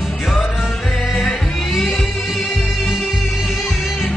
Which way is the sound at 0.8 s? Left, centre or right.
Centre.